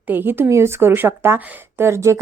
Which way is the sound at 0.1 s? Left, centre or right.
Right.